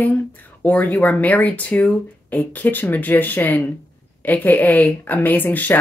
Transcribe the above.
Or you are married to a kitchen magician, AKA amazing chef.